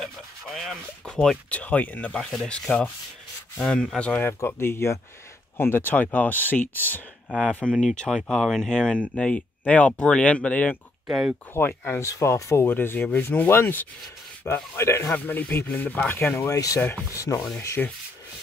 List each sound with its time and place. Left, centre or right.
0.0 s speech: centre
1.5 s speech: left
2.1 s speech: centre
3.7 s speech: centre
4.4 s speech: left
5.6 s speech: left
7.2 s speech: centre
11.5 s speech: left
12.0 s speech: left
12.6 s speech: left
13.5 s speech: left
15.1 s speech: left
16.4 s speech: left
17.8 s speech: left